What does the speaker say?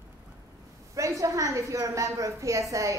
Raise your hand if you're a member of PSA.